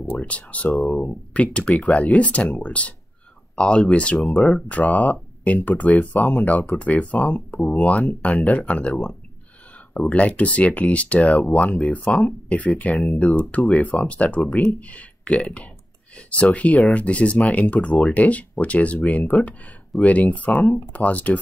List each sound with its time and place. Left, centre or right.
0.0 s speech: centre